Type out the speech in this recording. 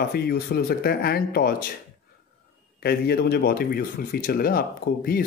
काफ़ी यूज़फुल हो सकता है। And torch guys, ये तो मुझे बहुत ही यूज़फुल फीचर लगा, आपको भी।